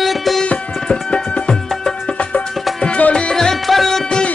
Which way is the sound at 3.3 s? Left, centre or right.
Centre.